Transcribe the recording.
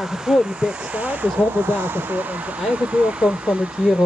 Voor die big start, dus 100 dagen voor onze eigen doorkomst van de Giro.